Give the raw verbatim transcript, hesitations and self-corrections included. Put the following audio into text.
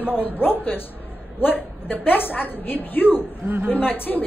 My own brokers, what the best I can give you in my team.